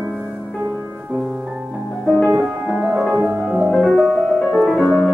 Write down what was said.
(no speech)